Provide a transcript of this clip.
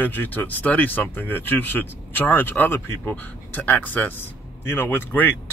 Energy to study something that you should charge other people to access, you know, with great